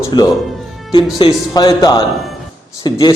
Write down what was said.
ছিল, কিন্তু সেই শয়তান, যে।